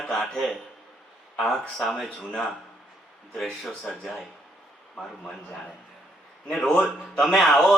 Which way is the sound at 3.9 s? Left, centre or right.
Centre.